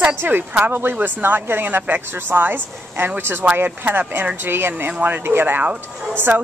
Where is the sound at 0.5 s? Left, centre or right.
Right.